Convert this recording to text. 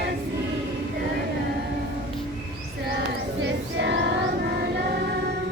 సస్యశ్యామలాం.